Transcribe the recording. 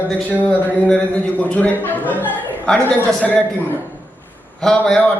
अध्यक्ष आदरणीय नरेंद्रजी कोचुरे आणि त्यांच्या सगळ्या टीमनं हा वया.